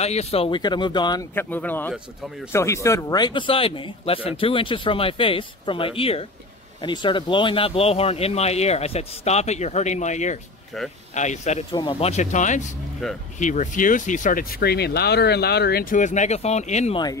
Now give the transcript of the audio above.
You, so we could have moved on, kept moving along. Yeah, so tell me your story. So he stood right beside me, less than 2 inches from my face, from my ear, and he started blowing that blowhorn in my ear. I said, stop it, you're hurting my ears. Okay. I said it to him a bunch of times. Okay. He refused. He started screaming louder and louder into his megaphone in my